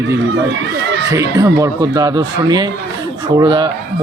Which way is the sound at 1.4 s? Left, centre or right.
Centre.